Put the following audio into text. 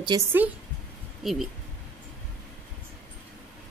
వచ్చేసి ఇవి.